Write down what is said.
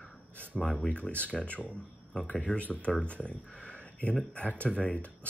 My weekly schedule. Okay, here's the third thing. Activate.